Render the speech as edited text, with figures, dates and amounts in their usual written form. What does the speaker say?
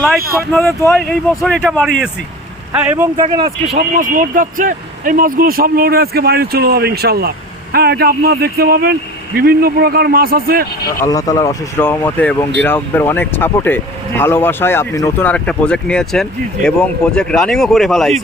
Like আপনাদের দোয়ায় এই বছর এটা বাড়িয়েছি। হ্যাঁ, এবং দেখেন আজকে সব মাছ লোড যাচ্ছে, এই মাছগুলো সব লোড আজকে বাইরে চলে যাবে ইনশাল্লাহ। হ্যাঁ, এটা আপনারা দেখতে পাবেন, বিভিন্ন প্রকার মাছ আছে। আল্লাহ তাআলার অশেষ রহমতে এবং গ্রাহকদের অনেক সাপোর্টে, ভালোবাসায় আপনি নতুন আরেকটা প্রজেক্ট নিয়েছেন এবং প্রজেক্ট রানিংও করে ফেলাইছেন।